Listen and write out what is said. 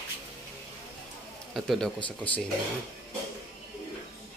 Ato daw ko sa kusina.